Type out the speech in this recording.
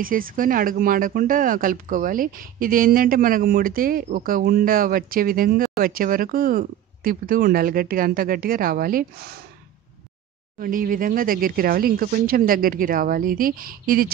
తీసేసుకొని అడుగు మాడకుండా కలుపుకోవాలి. ఇది ఏంటంటే మనకు ముడితే ఒక ఉండ వచ్చే విధంగా వచ్చే వరకు తిప్పుతూ ఉండాలి గట్టిగా, అంత గట్టిగా రావాలి. ఈ విధంగా దగ్గరికి రావాలి, ఇంకా కొంచెం దగ్గరికి రావాలి. ఇది.